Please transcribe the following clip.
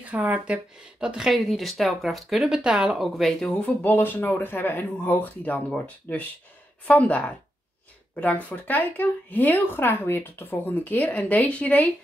Gehaakt heb, dat degenen die de Stylecraft kunnen betalen ook weten hoeveel bollen ze nodig hebben en hoe hoog die dan wordt. Dus vandaar. Bedankt voor het kijken. Heel graag weer tot de volgende keer. En Desiree,